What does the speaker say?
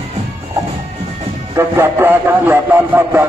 Kegiatan pembangunan.